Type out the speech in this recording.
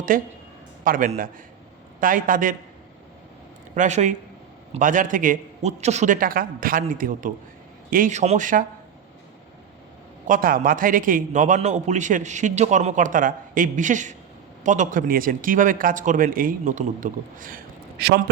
করতে পারবেন না। তাই তাদের প্রায়শই বাজার থেকে উচ্চ সুদে টাকা ধার নিতে হতো। এই সমস্যা কথা মাথায় রেখেই নবান্ন ও পুলিশের শীর্ষ কর্মকর্তারা এই বিশেষ পদক্ষেপ নিয়েছেন। কীভাবে কাজ করবেন এই নতুন উদ্যোগ?